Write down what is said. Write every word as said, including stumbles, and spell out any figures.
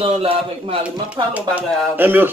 La avèk mari m. M ap pale yon bagay avè w. Enben.